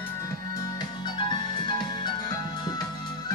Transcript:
(no speech)